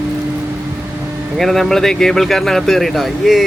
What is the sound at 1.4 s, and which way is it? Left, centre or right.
Speech, centre.